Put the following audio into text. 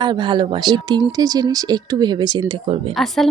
আর ভালোবাসা, এই তিনটে জিনিস একটু ভেবেচিন্তে করবেন। আসসালামু।